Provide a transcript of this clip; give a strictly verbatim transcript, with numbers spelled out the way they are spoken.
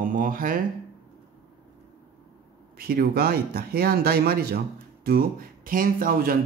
뭐뭐 할 필요가 있다. 해야 한다 이 말이죠. Do ten thousand.